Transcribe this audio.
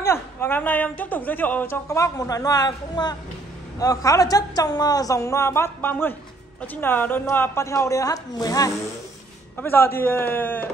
Và ngày hôm nay em tiếp tục giới thiệu cho các bác một loại loa cũng khá là chất trong dòng loa bass 30. Đó chính là đôi loa Party House DH12. Và bây giờ thì